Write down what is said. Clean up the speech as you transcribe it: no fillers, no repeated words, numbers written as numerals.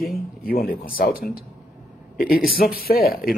You and the consultant? It's not fair.